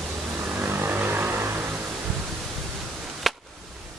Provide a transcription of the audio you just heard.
(no speech)